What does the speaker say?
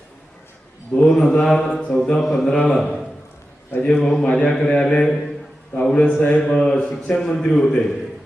2014-15ला अजय भाऊ माझ्याकडे आले. तावडे साहेब शिक्षण मंत्री होते.